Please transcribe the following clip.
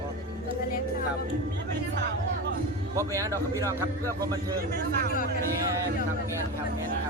ตอนแรก ครับ บ่เป็นหยังดอกครับพี่น้องครับเพื่อความบันเทิง แม่นครับแม่นครับแม่นครั